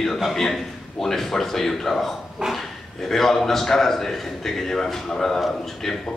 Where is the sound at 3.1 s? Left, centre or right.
Centre.